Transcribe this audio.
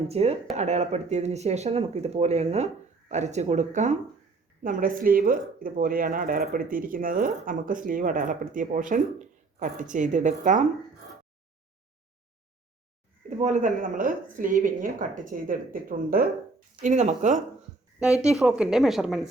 Inch അടയാളപ്പെടുത്തിയതിന് ശേഷം നമുക്കിതുപോലെ അങ്ങ് വരച്ച് കൊടുക്കാം. നമ്മുടെ സ്ലീവ് ഇതുപോലെയാണ് അടയാളപ്പെടുത്തിയിരിക്കുന്നത്. നമുക്ക് സ്ലീവ് അടയാളപ്പെടുത്തിയ പോർഷൻ കട്ട് ചെയ്തെടുക്കാം. ഇതുപോലെ തന്നെ നമ്മൾ സ്ലീവിങ് കട്ട് ചെയ്തെടുത്തിട്ടുണ്ട്. ഇനി നമുക്ക് നൈറ്റി ഫ്രോക്കിന്റെ മെഷർമെൻറ്റ്സ്.